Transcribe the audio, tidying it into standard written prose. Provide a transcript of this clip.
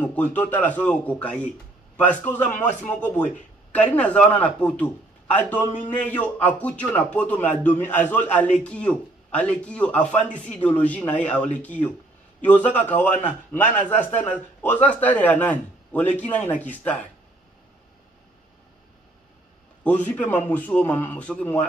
Mokonzi, totala soki okoka ye, parce que oza mwasi moko boye. Karine aza wana na Poto, adomine yo, akuti yo na Poto, mais adomine, aleki yo, aleki yo, afandisi idéologie na ye, aleki yo. Yo oza kaka wana, ngai naza star. Oza star ya nani? Oleki nani na kistar? Ozwi mpe mamusu oyo soki.